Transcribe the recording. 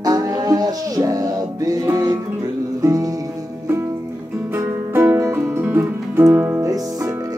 I shall be relieved. They say.